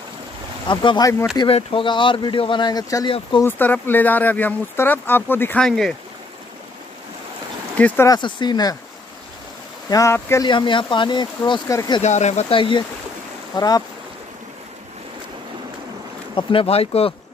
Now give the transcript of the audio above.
आपका भाई मोटिवेट होगा और वीडियो बनाएंगे। चलिए आपको उस तरफ ले जा रहे हैं, अभी हम उस तरफ आपको दिखाएंगे किस तरह से सीन है। यहाँ आपके लिए हम यहाँ पानी क्रॉस करके जा रहे हैं, बताइए। और आप अपने भाई को।